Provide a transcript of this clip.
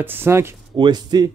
5 OST.